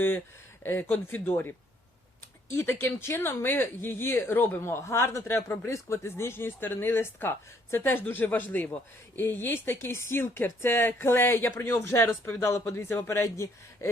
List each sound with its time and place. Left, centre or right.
0.6 s speech: left
2.7 s speech: left